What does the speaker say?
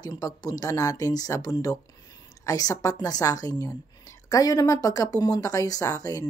Yung pagpunta natin sa bundok ay sapat na sa akin yun. Kayo naman, pagka pumunta kayo sa akin,